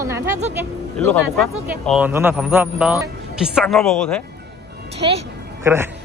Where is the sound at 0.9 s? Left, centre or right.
Centre.